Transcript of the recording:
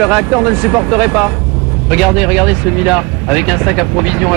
Le réacteur ne le supporterait pas. Regardez, regardez celui-là, avec un sac à provisions.